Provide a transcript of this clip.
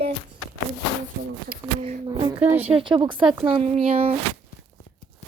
Arkadaşlar, çabuk saklandım ya.